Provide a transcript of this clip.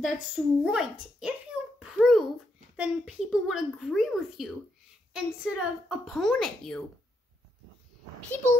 That's right. If you prove, then people would agree with you instead of opponent you. People